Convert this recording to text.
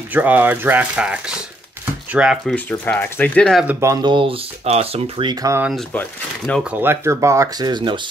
Draft packs, draft booster packs. They did have the bundles, some precons, but no collector boxes, no.